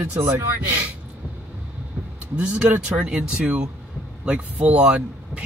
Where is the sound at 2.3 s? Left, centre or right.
Centre.